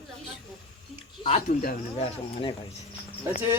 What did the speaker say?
আর তুলতে হবে না, ব্যাস অনেক হয়েছে। হয়েছে।